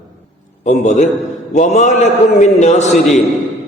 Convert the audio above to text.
9. വമാലക്കും മിൻ നാസിരീൻ.